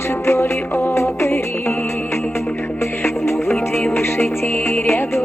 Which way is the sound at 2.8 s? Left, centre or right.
Left.